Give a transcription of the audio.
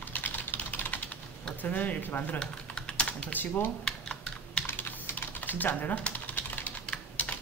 버튼을 이렇게 만들어요. 엔터 치고. 진짜 안 되나?